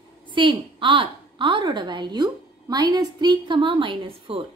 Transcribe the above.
Same R, ஆரோட value -3, -4.